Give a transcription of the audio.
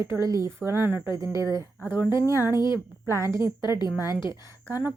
ആയിട്ടുള്ള ലീഫുകളാണ് കേട്ടോ ഇതിന്റേത്. അതുകൊണ്ട് തന്നെയാണ് ഈ പ്ലാന്റിന് ഇത്ര ഡിമാൻഡ്. കാരണം.